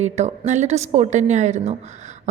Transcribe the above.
കേട്ടോ. നല്ലൊരു സ്പോട്ട് തന്നെയായിരുന്നു.